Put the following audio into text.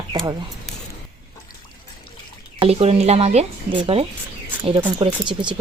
কাটতে হবে। খালি করে নিলাম আগে, দিয়ে পরে এরকম করে কুচি কুচি।